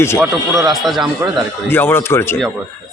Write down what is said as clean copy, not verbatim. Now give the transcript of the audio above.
Auto পুরো রাস্তা জাম করে দাঁড় করে দিয়ে অবরোধ করেছে। দিয়ে অবরোধ করেছে।